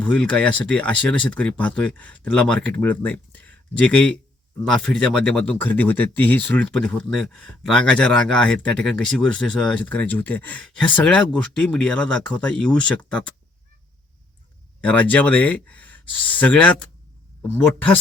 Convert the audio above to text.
होईल का यासाठी आशेनं शेतकरी पाहतोय, त्यांना मार्केट मिळत नाही. जे काही नाफेडच्या माध्यमातून खरेदी होते तीही सुरळीतपणे होत नाही. रांगाच्या रांगा आहेत त्या ठिकाणी कशी गोष्ट शेतकऱ्यांची होते. ह्या सगळ्या गोष्टी मीडियाला दाखवता येऊ शकतात. या राज्यामध्ये सगळ्यात मोठा.